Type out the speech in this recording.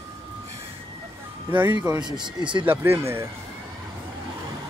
Il y en a une quand j'ai essayé de l'appeler, mais.